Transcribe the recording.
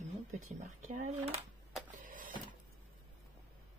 Mon petit marquage.